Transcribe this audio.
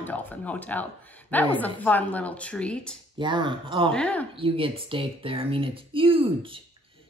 Dolphin Hotel. That was a fun little treat. Yeah. Oh, yeah. You get steak there. I mean, it's huge.